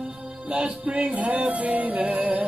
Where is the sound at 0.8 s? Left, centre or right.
Right.